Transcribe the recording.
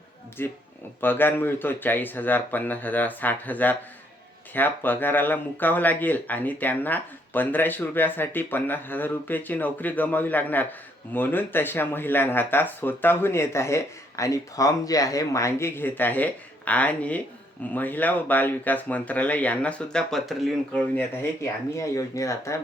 जे पगार मिळतो 40,000, 50,000, 60,000, त्या पगाराला मुकावं लागेल आणि त्यांना 1500 रुपयासाठी 50,000 रुपयाची नोकरी गमावी लागणार. म्हणून तशा महिलांना आता स्वतःहून येत आहे आणि फॉर्म जे आहे मागे घेत आहे आणि महिला व बालविकास मंत्रालय यांनासुद्धा पत्र लिहून कळवून येत आहे की आम्ही या योजनेत आता.